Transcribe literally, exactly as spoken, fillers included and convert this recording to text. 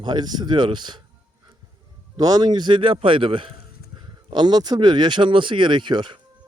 Hayırlısı diyoruz. Doğanın güzelliği apayrı bir. Anlatılmıyor, yaşanması gerekiyor.